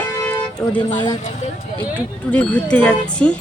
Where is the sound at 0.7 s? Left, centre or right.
Left.